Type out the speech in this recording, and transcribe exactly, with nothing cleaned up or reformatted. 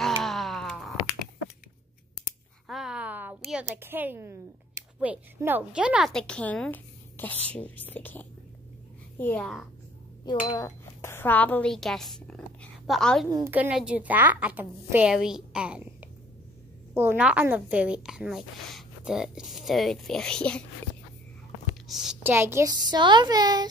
Ah. Ah, we are the king. Wait, no, you're not the king. Guess who's the king? Yeah, you're probably guessing. But I'm gonna do that at the very end. Well, not on the very end, like the third very end. Stegosaurus.